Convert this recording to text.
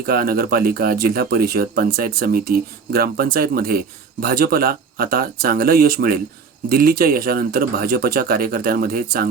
नगरपालिका, जिल्हा परिषद, पंचायत समिती, ग्रामपंचायतमध्ये भाजपला आता चांगलं यश मिळेल. दिल्लीच्या यशानंतर भाजपच्या कार्यकर्त्यांमध्ये चांगलं.